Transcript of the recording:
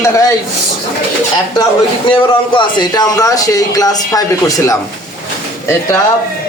দেখো, এই একটা ঐকিক নিয়মের অঙ্ক আছে, এটা আমরা সেই ক্লাস 5-এ করছিলাম। এটা।